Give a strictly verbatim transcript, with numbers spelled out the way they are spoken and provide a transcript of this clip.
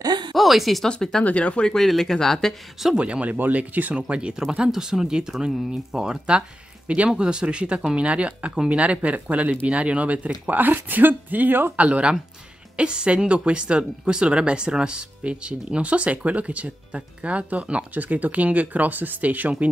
Poi sì, sto aspettando a tirare fuori quelli delle casate. Sorvoliamo le bolle che ci sono qua dietro, ma tanto sono dietro, non importa. Vediamo cosa sono riuscita a combinare, a combinare per quella del binario nove tre quarti, oddio. Allora, essendo questo, questo dovrebbe essere una specie di... Non so se è quello che c'è attaccato. No, c'è scritto King Cross Station, quindi.